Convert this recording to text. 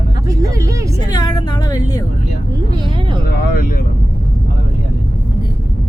അപ്പൊ ഇന്ന് വെള്ളിയാഴ്ച. ഇന്ന് വ്യാഴം, നാളെ വെള്ളിയാവും. ഇന്ന് വ്യാഴോ? നാളെ വെള്ളിയാണ്. നാളെ വെള്ളിയല്ലേ?